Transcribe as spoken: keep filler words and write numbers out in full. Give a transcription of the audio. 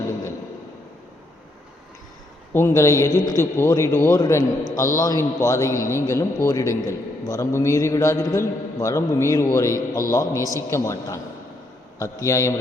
கொள்ளுங்கள். உங்களை எதிர்த்து போரிடுவோருடன் அல்லாஹ்வின் பாதையில் நீங்களும் போரிடுங்கள். வரம்பு மீறி விடாதீர்கள். வரம்பு மீறுவோரை அல்லாஹ் நேசிக்க மாட்டான். அத்தியாயம்.